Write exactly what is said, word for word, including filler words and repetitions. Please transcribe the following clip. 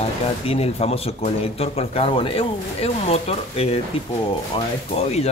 Acá tiene el famoso colector con los carbones. Es un, es un motor eh, tipo a escobilla.